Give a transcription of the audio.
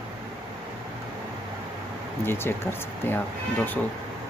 ये चेक कर सकते हैं आप 200।